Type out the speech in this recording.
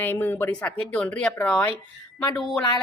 ในมือบริษัทเพชรยนต์เรียบร้อย มาดูราย